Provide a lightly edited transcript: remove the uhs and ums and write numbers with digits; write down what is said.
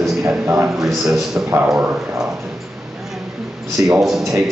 Cannot resist the power of God. See, all it takes.